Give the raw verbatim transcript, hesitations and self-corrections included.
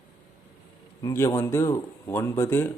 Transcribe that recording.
இங்கே வந்து ஒன்பது.